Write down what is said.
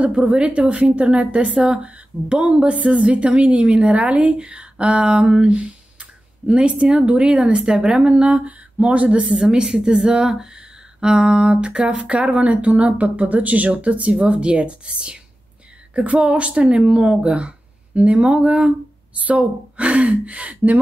Да проверите в интернет, те са бомба с витамини и минерали. Наистина, дори да не сте бременна, може да се замислите за така вкарването на пътпадъчи жълтъци в диетата си. Какво още не мога? Не мога сол. Не